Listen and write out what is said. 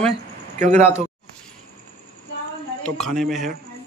में, क्योंकि रात हो। तो खाने में है।